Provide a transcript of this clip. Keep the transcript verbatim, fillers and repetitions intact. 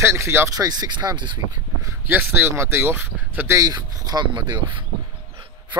Technically, I've traded six times this week. Yesterday was my day off. Today can't be my day off.